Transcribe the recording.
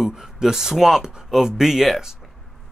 The swamp of BS.